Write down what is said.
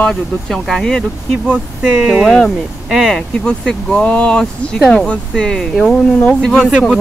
Do Tião Carreiro que você... Que eu ame? É, que você goste, então, que você... Eu no novo Se você disco.